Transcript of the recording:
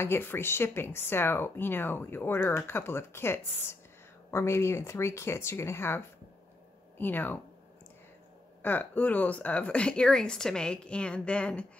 Get free shipping. So, you know, you order a couple of kits or maybe even 3 kits, you're going to have, you know, oodles of earrings to make, and then